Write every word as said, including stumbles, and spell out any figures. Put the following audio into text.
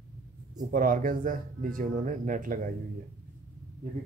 ऊपर ऑर्गेन्जा है, नीचे उन्होंने नेट लगाई हुई है। ये भी।